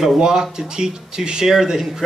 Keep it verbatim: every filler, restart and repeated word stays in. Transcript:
A walk to teach, to share the incredible.